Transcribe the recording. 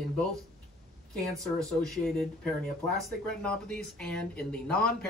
In both cancer-associated paraneoplastic retinopathies and in the non.